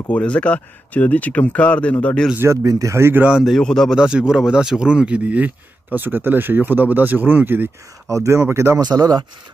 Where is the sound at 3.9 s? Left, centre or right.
Centre; by 7.7 s right.